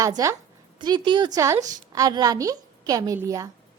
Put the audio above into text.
রাজা তৃতীয় চার্লস আর রানী ক্যামেলিয়া।